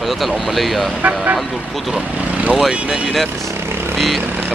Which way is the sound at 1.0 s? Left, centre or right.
Right.